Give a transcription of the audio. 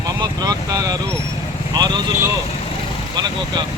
మహమ్మద్ ప్రవక్త గారు ఆ రోజుల్లో మనకు ఒక